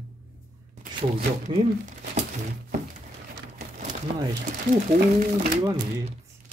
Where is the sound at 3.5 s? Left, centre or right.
Right.